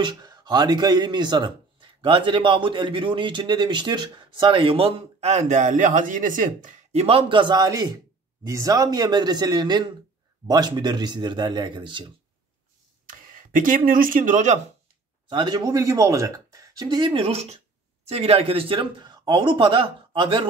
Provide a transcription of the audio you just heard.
Harika ilim insanı. Gazeli Mahmud el-Biruni için ne demiştir? Sarayımın en değerli hazinesi. İmam Gazali Nizamiye medreselerinin baş müderrisidir değerli arkadaşlarım. Peki İbn Rüşd kimdir hocam? Sadece bu bilgi mi olacak? Şimdi İbn Rüşd sevgili arkadaşlarım Avrupa'da Averroes